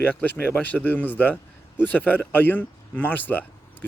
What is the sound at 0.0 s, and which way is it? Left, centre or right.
Speech, left.